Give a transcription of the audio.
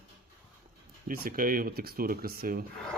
Дивіться, яка його текстура красива.